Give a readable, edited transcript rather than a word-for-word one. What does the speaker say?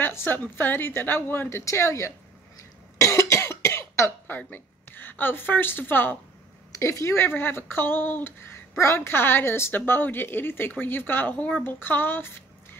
About something funny that I wanted to tell you. Oh, pardon me. Oh, first of all, if you ever have a cold, bronchitis, pneumonia, anything where you've got a horrible cough,